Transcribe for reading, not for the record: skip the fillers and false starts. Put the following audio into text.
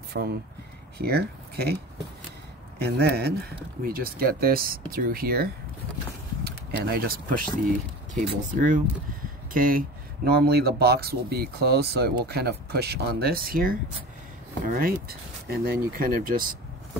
From here, okay? And then we just get this through here, and I just push the cable through, okay? Normally the box will be closed, so it will kind of push on this here, all right? And then you kind of just